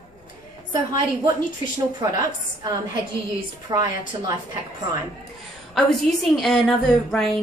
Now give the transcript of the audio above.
So Heidi, what nutritional products had you used prior to LifePak Prime? I was using another